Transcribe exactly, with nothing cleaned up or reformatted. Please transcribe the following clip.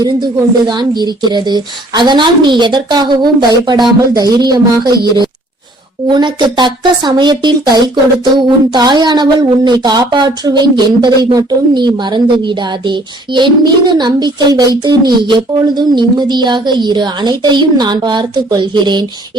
இருந்து கொண்டுதான் இருக்கிறது. அதனால் நீ எதற்காகவும் பயப்படாமல் தைரியமாக இரு. உனக்கு தக்க சமயத்தில் கை கொடுத்து உன் தாயானவள் உன்னை காப்பாற்றுவேன் என்பதை மட்டும் நீ மறந்து விடாதே. என் மீது நம்பிக்கை வைத்து நீ எப்பொழுதும் நிம்மதியாக இரு. அனைத்தையும் நான் பார்த்து கொள்கிறேன்.